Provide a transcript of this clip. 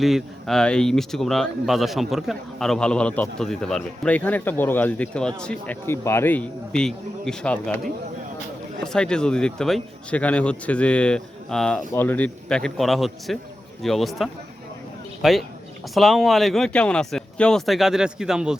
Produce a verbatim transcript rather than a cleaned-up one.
আহ, এই মিষ্টি কুমড়া বাজার সম্পর্কে আরও ভালো ভালো তথ্য দিতে পারবে। আমরা এখানে একটা বড় গাদি দেখতে পাচ্ছি, একেবারেই বিগ বিশাল গাদি। সাইটে যদি দেখতে পাই, সেখানে হচ্ছে যে অলরেডি প্যাকেট করা হচ্ছে, যে অবস্থা। ভাই আসসালামু আলাইকুম, কেমন আছেন? কি অবস্থায় গাদির আজ কি দাম বলছে?